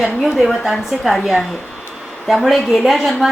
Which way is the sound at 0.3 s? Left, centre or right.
Centre.